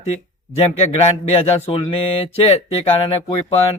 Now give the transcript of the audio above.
જેમ કે ગ્રાન્ટ 2016ની છે, તે કારણે કોઈ પણ.